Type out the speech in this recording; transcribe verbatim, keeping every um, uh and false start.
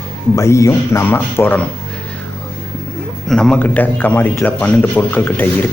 பையும் நம்ம போடணும். நம்மக்கிட்ட கமாடிட்டியில் பன்னெண்டு பொருட்கள் கிட்ட இருக்குது.